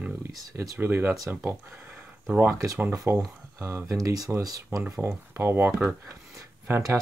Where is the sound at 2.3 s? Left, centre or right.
Right.